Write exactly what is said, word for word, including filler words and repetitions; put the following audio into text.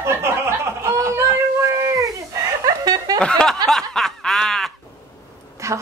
Oh my word! That